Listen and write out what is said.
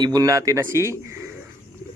Ibon natin na si